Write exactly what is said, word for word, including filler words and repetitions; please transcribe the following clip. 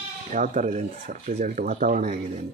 ಯಾವ ಥರ ಇದೆ ಅಂತ ಸರ್ ರಿಸಲ್ಟ್, ವಾತಾವರಣ ಹೇಗಿದೆ ಅಂತ?